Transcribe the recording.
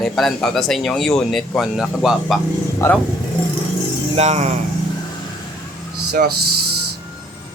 Palantaw ta sa inyo ang unit kung ano nakagwapa. Araw? Na. Sos.